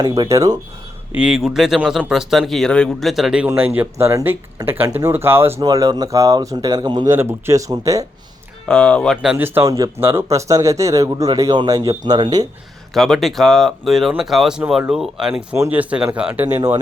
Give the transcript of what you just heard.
పెట్టారు. ఈ గుడ్లు అయితే మాత్రం ప్రస్తుతానికి 20 గుడ్లు అయితే రెడీగా ఉన్నాయని చెప్తున్నారండి. అంటే కంటిన్యూడ్ కావాల్సిన వాళ్ళు ఎవరన్నా కావాల్సి ఉంటే కనుక ముందుగానే బుక్ చేసుకుంటే వాటిని అందిస్తామని చెప్తున్నారు. ప్రస్తుతానికైతే 20 గుడ్లు రెడీగా ఉన్నాయని చెప్తున్నారండి. కాబట్టి ఎవరన్నా కావాల్సిన వాళ్ళు ఆయనకి ఫోన్ చేస్తే కనుక, అంటే నేను.